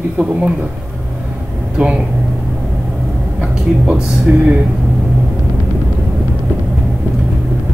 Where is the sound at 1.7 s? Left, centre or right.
Centre.